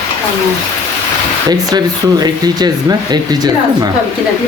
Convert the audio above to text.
Tamam. Ekstra bir su ekleyeceğiz mi? Ekleyeceğiz değil mi? Biraz tabii ki de.